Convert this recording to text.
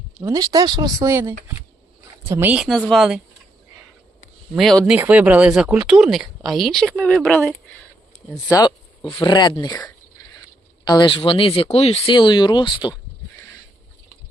Вони ж теж рослини. Це ми їх назвали. Ми одних вибрали за культурних, а інших ми вибрали за вредних. Але ж вони з якою силою росту?